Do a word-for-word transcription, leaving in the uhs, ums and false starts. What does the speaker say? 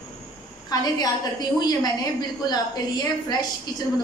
खाने तैयार करती हूँ। ये मैंने बिल्कुल आपके लिए फ्रेश किचन।